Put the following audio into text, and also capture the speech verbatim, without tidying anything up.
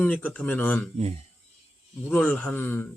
같으면은 예. 물을 한.